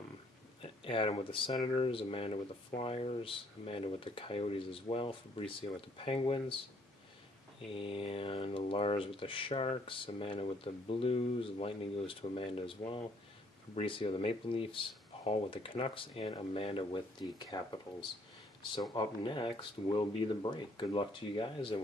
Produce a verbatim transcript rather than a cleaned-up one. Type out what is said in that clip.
Adam with the Senators, Amanda with the Flyers, Amanda with the Coyotes as well, Fabricio with the Penguins, and Lars with the Sharks, Amanda with the Blues, Lightning goes to Amanda as well, Fabricio the Maple Leafs, Paul with the Canucks, and Amanda with the Capitals. So up next will be the break. Good luck to you guys, and